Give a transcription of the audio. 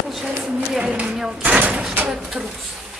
Получается нереально мелкий, что трус.